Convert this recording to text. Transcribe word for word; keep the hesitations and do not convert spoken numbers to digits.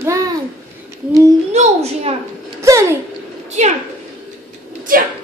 Bang! No, géant! Tenez! Tiens! Tiens!